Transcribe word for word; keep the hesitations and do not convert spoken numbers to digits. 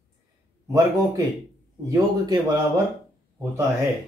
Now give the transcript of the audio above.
वर्गों के योग के बराबर होता है।